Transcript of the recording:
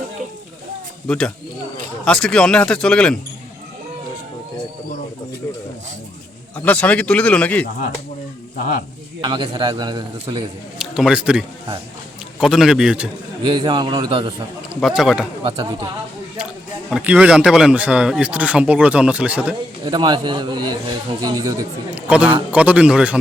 দুইটা। আজকে কি অন্যের হাতে চলে গেলেন? আপনার স্বামী কি তুলে দিল নাকি? আমাকে ছাড়া একজনের সাথে চলে গেছে। তোমার স্ত্রী? হ্যাঁ। কতদিন আগে বিয়ে হয়েছে? বিয়ে হয়েছে আমার মোটামুটি 10 বছর। বাচ্চা কয়টা? বাচ্চা দুইটা। মানে কিভাবে জানতে পারলেন স্ত্রীর সম্পর্ক রয়েছে অন্য ছেলের সাথে? এটা মানুষের ইয়ে শুনছি, নিজেও দেখছি। কতদিন ধরে?